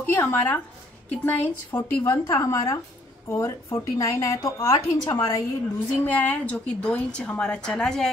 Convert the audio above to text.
कि हमारा कितना इंच 41 था हमारा और 49 आया, तो 8 इंच हमारा ये लूजिंग में आया है, जो कि 2 इंच हमारा चला जाएगा।